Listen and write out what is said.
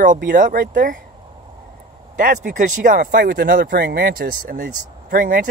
All beat up right there. That's because she got in a fight with another praying mantis, and these praying mantis.